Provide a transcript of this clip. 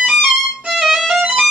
(no speech)